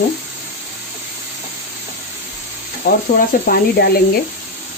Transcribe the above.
और थोड़ा सा पानी डालेंगे।